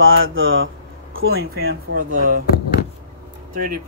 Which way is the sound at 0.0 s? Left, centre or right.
Right.